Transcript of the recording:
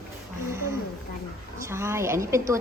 มันก็เหมือนกัน ใช่ อันนี้เป็นตัว